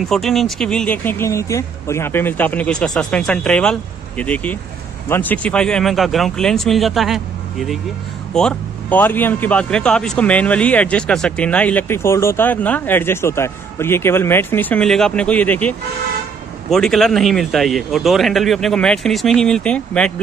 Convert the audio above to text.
14 inch की wheel देखने के लिए मिलती है। और यहाँ पे मिलता है अपने को इसका सस्पेंशन ट्रेवल, ये देखिए 165 mm का ग्राउंड क्लियरेंस मिल जाता है, ये देखिए। और पावर वीएम की बात करें तो आप इसको मैनुअली एडजस्ट कर सकते हैं, ना इलेक्ट्रिक फोल्ड होता है ना एडजस्ट होता है। और ये केवल मैट फिनिश में मिलेगा अपने को, ये देखिए बॉडी कलर नहीं मिलता है ये। और डोर हैंडल भी अपने को मैट फिनिश में ही मिलते हैं, मैट।